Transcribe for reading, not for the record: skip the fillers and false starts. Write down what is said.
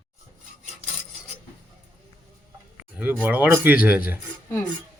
Heavy বড় বড় piece হয়েছে। হুম।